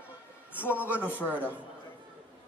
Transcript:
Before I go no further.